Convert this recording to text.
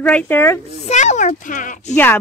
Right there? Sour Patch. Yeah,